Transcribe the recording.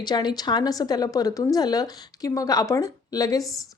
आणि छान असं त्याला परतून झालं की मग आपण लगेच.